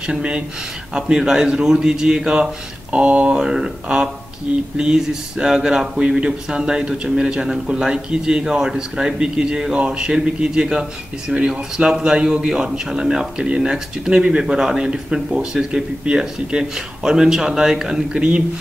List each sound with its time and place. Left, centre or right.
0.0 s speech: centre
14.4 s speech: centre